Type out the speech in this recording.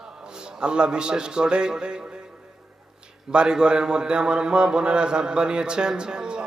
আল্লাহ বিশেষ করে বাড়িঘরের মধ্যে আমার মা বোনেরা হাত বানিয়েছেন।